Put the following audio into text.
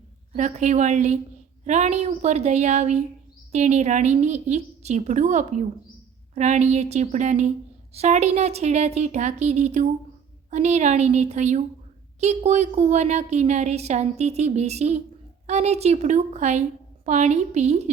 રખેવાળને રાણી ઉપર દયા આવી. તેણે રાણીને એક ચીભડું આપ્યું. રાણીએ ચીભડાને સાડીના છેડાથી ઢાંકી દીધું અને રાણીને થયું કે કોઈ કૂવાના કિનારે શાંતિથી બેસી અને ચીભડું ખાઈ પાણી પી.